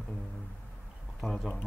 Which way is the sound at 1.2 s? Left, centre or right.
Centre.